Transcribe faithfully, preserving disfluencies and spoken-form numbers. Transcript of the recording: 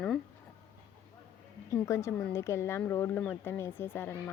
ఇంకొంచెం ముందుకెళ్దాం. రోడ్లు మొత్తం వేసేసారనమాట.